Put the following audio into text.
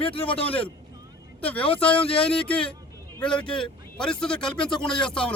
Metre ఇవ్వడం లేదు. అంటే వ్యవసాయం చేయనీకి వీళ్ళకి పరిస్థితి కల్పించకుండా చేస్తా ఉన్నారు.